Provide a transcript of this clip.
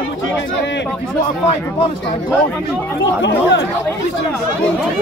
If you want to fight for Palestine, go.